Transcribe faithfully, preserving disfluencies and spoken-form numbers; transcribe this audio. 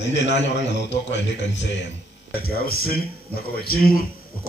Naende nanyora ng'a notokoenda ekanisa eyemo. Tiga goseseni nakoba chinguru.